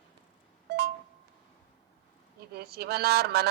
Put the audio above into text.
இது சிவனார்.